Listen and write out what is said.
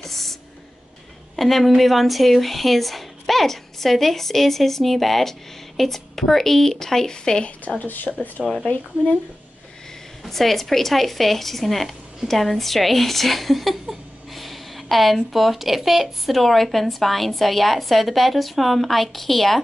And then we move on to his bed. So this is his new bed. It's pretty tight fit. I'll just shut this door. Are you coming in? So it's pretty tight fit. He's gonna demonstrate. But it fits, the door opens fine. So yeah, so the bed was from IKEA.